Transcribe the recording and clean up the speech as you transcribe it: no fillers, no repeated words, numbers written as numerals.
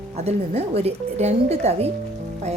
അതിൽ നിന്ന് ഒരു 2 തവി.